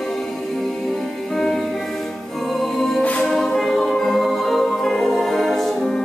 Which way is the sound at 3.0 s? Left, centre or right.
Left.